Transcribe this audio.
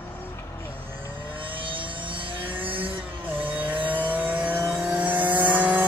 (no speech)